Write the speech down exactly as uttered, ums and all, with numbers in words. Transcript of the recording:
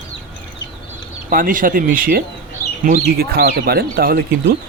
পানির সাথে মিশিয়ে মুরগিকে খাওয়াতে পারেন, তাহলে কিন্তু।